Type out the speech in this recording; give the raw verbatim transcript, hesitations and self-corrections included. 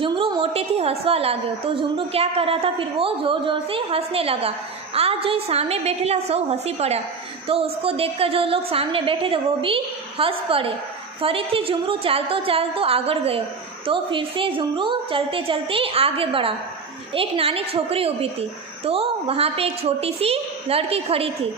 ઝુમરૂ મોટેથી હસવા લાગ્યો. तो झुमरू क्या कर रहा था? फिर वो जोर जोर से हंसने लगा. આ જોઈ સામે બેઠેલા સૌ હસી પડ્યા. तो उसको देखकर जो लोग सामने बैठे थे, वो भी हंस पड़े. ફરીથી ઝુમરૂ ચાલતો ચાલતો આગળ ગયો. तो फिर से झुमरू चलते चलते आगे बढ़ा. એક નાની છોકરી ઊભી હતી. तो वहाँ पे एक छोटी सी लड़की खड़ी थी.